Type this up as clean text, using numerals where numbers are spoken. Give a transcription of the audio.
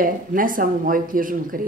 Ne samo moju književnu karijeru,